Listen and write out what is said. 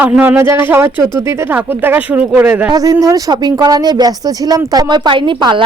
অন্য অন্য জায়গায় সবাই চতুর্থীতে ঠাকুর দেখা শুরু করে দেয়। কদিন ধরে শপিং করা নিয়ে ব্যস্ত ছিলাম, তাই সময় পাইনি পার্লার।